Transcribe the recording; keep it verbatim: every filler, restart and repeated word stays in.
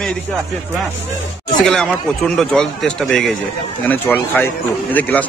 এদিকে আছি একটু। হ্যাঁ, বেসিক্যালি আমার প্রচন্ড জল তেষ্টা পেয়ে গেছে, এখানে জল খাই একটু। এই যে গ্লাস।